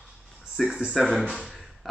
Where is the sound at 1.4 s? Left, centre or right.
Centre.